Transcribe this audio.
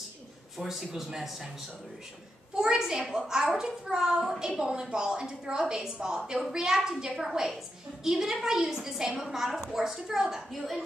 Force equals mass times acceleration. For example, if I were to throw a bowling ball and to throw a baseball, they would react in different ways, even if I used the same amount of force to throw them. Newton.